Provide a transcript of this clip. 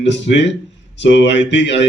Industry. So I think I.